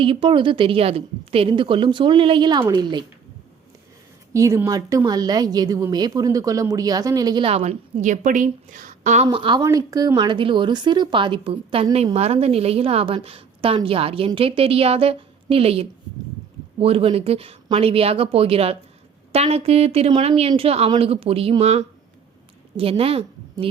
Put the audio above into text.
இப்பொழுது தெரியாது. தெரிந்து கொள்ளும் சூழ்நிலையில் அவன் இல்லை. இது மட்டுமல்ல, எதுவுமே புரிந்து கொள்ள முடியாத நிலையில் அவன். எப்படி? ஆம், அவனுக்கு மனதில் ஒரு சிறு பாதிப்பு. தன்னை மறந்த நிலையில் அவன். தான் யார் என்றே தெரியாத நிலையில் ஒருவனுக்கு மனைவியாக போகிறாள். தனக்கு திருமணம் என்று அவனுக்கு புரியுமா என்ன?